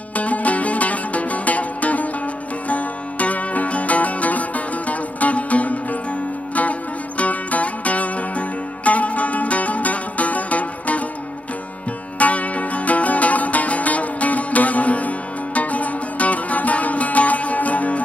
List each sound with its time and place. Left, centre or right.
0.2 s music: left
12.2 s music: left